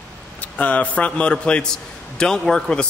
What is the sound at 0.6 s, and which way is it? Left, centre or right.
A man's voice, centre.